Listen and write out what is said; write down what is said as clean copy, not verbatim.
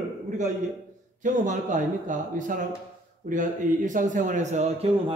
우리가 경험할 거 아닙니까? 이 사람 우리가 일상생활에서 경험할.